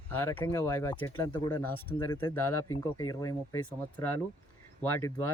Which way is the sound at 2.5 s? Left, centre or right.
Left.